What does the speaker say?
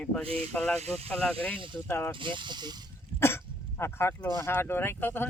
પછી કલાક દોઢ કલાક રહીને તુતા વાગે પછી આ ખાટલો આડો રાખ્યો હતો.